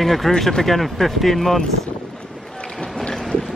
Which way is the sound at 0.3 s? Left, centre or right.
Centre.